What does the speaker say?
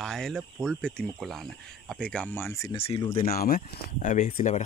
ජාඇල පොල් පෙති මුකුලාන අපේ ගම්මාන සිටින සියලු දෙනාම වෙහෙසිලා වැඩ.